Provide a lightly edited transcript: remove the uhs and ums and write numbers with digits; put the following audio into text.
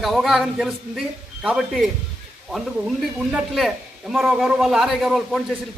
అవగాహన తెలుస్తుంది. కాబట్టి అందుకు ఉన్నట్లే ఎంఆర్ఓ గారు వాళ్ళు ఆర్ఐ గారు వాళ్ళు ఫోన్ చేసి.